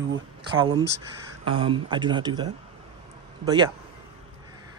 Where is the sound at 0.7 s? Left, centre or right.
Right.